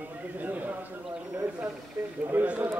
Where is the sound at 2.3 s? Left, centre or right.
Right.